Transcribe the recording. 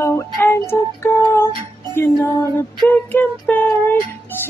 And a girl, you're not a big and berry.